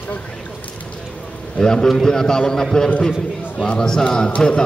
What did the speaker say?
Ayan po yung tinatawag na forfeit para sa Jota.